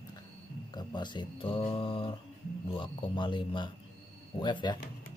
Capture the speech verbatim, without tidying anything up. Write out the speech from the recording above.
Kapasitor dua koma lima U F ya.